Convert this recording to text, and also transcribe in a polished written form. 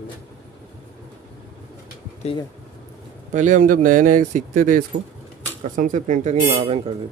ठीक है। पहले हम जब नए नए सीखते थे इसको, कसम से प्रिंटर की माँ बहन कर देते।